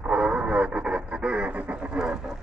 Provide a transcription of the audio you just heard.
Kararın nihayet ediləsində.